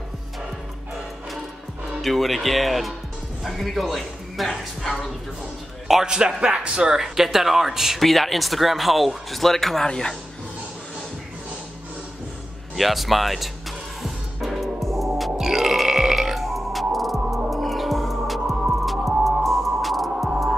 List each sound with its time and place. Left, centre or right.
2.0 s speech: centre
5.9 s a man's voice: centre
7.0 s a man's voice: centre
12.7 s music: centre
15.3 s burping: centre
17.5 s music: centre